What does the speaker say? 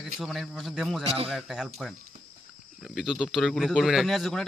কিছু মানে ইনফরমেশন দেবো যেন আমরা একটা হেল্প করেন। বিদ্যুৎ দপ্তরের কোনো কর্মী নাই? নিয়ে যে কোনো।